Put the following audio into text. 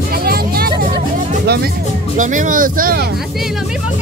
Lo mismo de Esteban. Así, lo mismo.